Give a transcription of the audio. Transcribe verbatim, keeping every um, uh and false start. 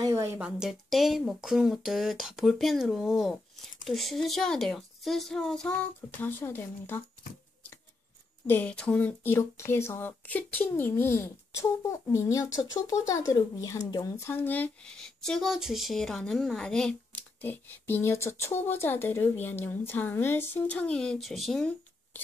만들 때 뭐 그런 것들 다 볼펜으로 또 쓰셔야 돼요. 쓰셔서 그렇게 하셔야 됩니다. 네, 저는 이렇게 해서 큐티님이 초보, 미니어처 초보자들을 위한 영상을 찍어주시라는 말에 네, 미니어처 초보자들을 위한 영상을 신청해 주신.